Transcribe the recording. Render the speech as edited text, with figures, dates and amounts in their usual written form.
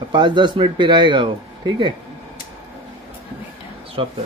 5-10 minute फिर आएगा वो, ठीक है? स्टॉप कर।